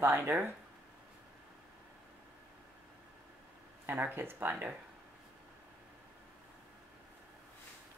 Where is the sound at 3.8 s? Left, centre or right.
Right.